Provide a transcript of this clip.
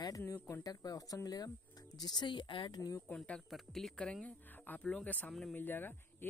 Add new contact पर option मिलेगा, जिससे ही add new contact पर क्लिक करेंगे आप लोगों के सामने मिल जाएगा।